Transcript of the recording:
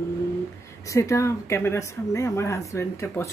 সেটা ক্যামেরার সামনে আমার হাজব্যান্ডটা।